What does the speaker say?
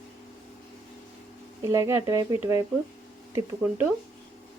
ఇలాగే అటువైపు ఇటువైపు తిప్పుకుంటూ.